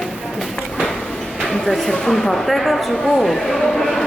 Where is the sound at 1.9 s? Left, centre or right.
Centre.